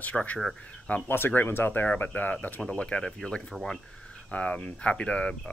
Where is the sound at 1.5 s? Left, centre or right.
Left.